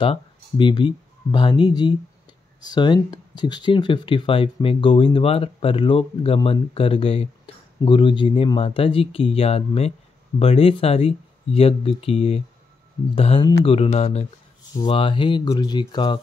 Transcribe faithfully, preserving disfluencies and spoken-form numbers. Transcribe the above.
बीबी भानी जी स्वयं सोलह सौ पचपन में गोविंदवार परलोक गमन कर गए। गुरु जी ने माता जी की याद में बड़े सारी यज्ञ किए। धन गुरु नानक। वाहे गुरु जी का।